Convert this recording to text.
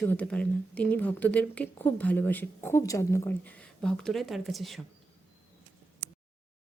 হতে পারে না। তিনি ভক্তদেরকে খুব ভালোবাসে, খুব যত্ন করে, ভক্তরাই তার কাছে সব।